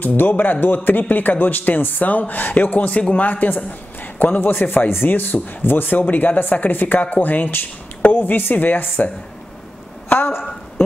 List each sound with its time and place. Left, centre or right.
0.0 s a woman's voice: left